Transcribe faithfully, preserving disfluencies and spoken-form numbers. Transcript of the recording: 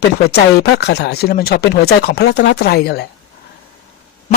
เป็นหัวใจพระคาถาชินบัญชรเป็นหัวใจของพระรัตนตรัยนั่นแหละ